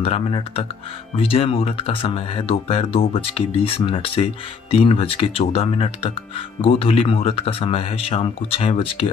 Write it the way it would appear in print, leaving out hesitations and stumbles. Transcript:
Minute तक। विजय मुहूर्त का समय है दोपहर 2:20 से 3:14 तक। गोधूली मुहूर्त का समय है शाम को 6 बज के।